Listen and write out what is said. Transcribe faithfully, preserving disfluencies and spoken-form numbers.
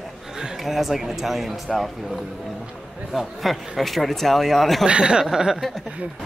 Kind of has like an Italian style feel to it, you know? Oh, Restaurant Italiano.